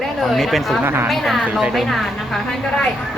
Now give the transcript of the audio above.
ฝั่งนี้เป็นศูนย์อาหาร ไม่นานรอไม่นานนะคะ ท่านก็ได้